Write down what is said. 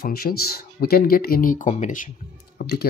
Functions, we can get any combination. अब देखिए।